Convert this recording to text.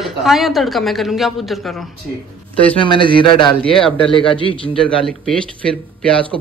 हाँ, यहाँ तड़का मैं कर लूंगी, आप उधर करो। ठीक। तो इसमें मैंने जीरा डाल दिया, अब डलेगा जी ginger garlic paste, फिर प्याज को।